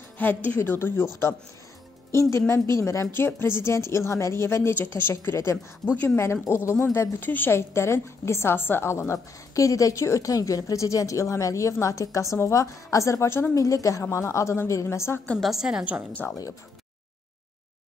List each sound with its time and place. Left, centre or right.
0.2 s a woman's voice: left
3.1 s a woman's voice: left
7.5 s a woman's voice: left
15.4 s a woman's voice: centre
16.1 s a woman's voice: left